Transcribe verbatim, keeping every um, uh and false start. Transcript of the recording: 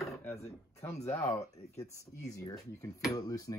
As it comes out, it gets easier. You can feel it loosening.